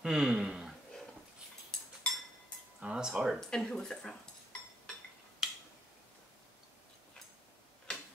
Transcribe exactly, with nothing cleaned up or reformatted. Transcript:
Hmm. Oh, that's hard. And who was it from?